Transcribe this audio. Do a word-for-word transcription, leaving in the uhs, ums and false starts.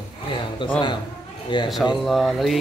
Ya, Waalaikumsalam. Ya, Masya Allah, lagi.